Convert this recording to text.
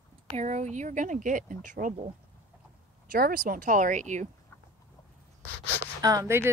Arrow, you're gonna get in trouble. Jarvis won't tolerate you. They did.